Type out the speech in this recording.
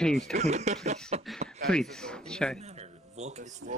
Please don't. Please, please, Shy. Volk is.